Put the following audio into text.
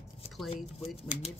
Played with, manipulated.